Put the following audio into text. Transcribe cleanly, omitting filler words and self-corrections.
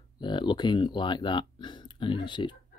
Looking like that, and you can see it's